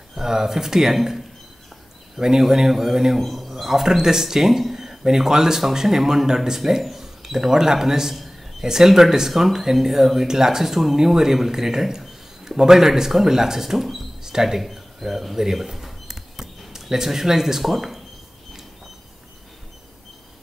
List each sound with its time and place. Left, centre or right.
0.1 s speech: centre
3.2 s speech: centre
14.6 s a sound: centre